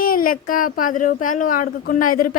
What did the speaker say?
లెక్క 10 రూపాయలు అడగకుండా 5 రూపాయలు.